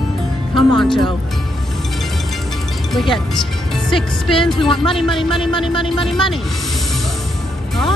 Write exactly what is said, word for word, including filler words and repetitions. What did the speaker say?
Come on, Joe. We get six spins. We want money, money, money, money, money, money, money.